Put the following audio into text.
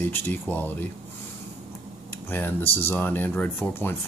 HD quality. And this is on Android 4.4.